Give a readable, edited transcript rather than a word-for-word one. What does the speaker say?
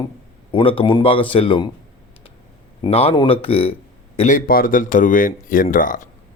உனக்கு முன்பாக செல்லும், நான் உனக்கு இளைப்பாறுதல் தருவேன் என்றார்.